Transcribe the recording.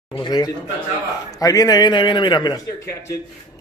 Como se diga. Ahí viene, viene, viene, mira, mira.